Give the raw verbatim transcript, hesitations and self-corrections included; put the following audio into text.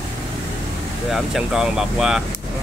Sưởi ấm xăng con bọc qua.